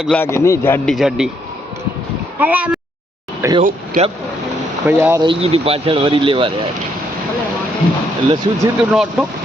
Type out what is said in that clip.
લાગે નહીં, જાડી જાડી એવું કેમ ભાઈ? આ રહી ગઈ હતી પાછળ, વરી લેવા રહ્યા. એટલે શું થયું તું નોટનું?